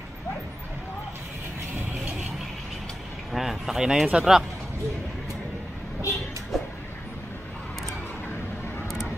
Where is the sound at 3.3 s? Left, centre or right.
Centre.